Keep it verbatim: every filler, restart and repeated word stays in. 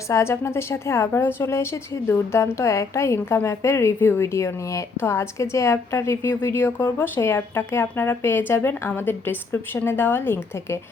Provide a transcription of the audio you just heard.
আজ আপনাদের সাথে আবারও চলে এসেছি দুর্দান্ত একটা ইনকাম অ্যাপের রিভিউ ভিডিও নিয়ে। তো আজকে যে অ্যাপটার রিভিউ ভিডিও করব, সেই অ্যাপটাকে আপনারা পেয়ে যাবেন আমাদের ডিসক্রিপশনে দেওয়া লিঙ্ক থেকে।